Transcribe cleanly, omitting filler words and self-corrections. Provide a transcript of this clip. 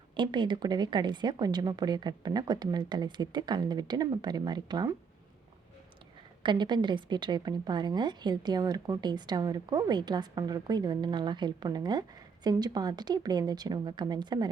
இப்போ இது கூடவே கடைசியாக கொஞ்சமாக பொடியை கட் பண்ண கொத்தமல்லி தழை சேர்த்து கலந்து விட்டு நம்ம பரிமாறிக்கலாம். கண்டிப்பாக இந்த ரெசிபி ட்ரை பண்ணி பாருங்கள். ஹெல்த்தியாகவும் இருக்கும், டேஸ்ட்டாகவும் இருக்கும். வெயிட் லாஸ் பண்ணுறதுக்கும் இது வந்து நல்லா ஹெல்ப் பண்ணுங்க. செஞ்சு பார்த்துட்டு எப்படி இருந்துச்சுன்னு உங்கள் கமெண்ட்ஸை.